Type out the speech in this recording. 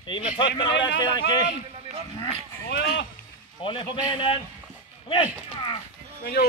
I med fötterna ordentligt, Anki. Håll på benen. Kom igen!